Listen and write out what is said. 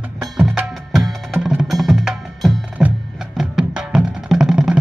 (no speech)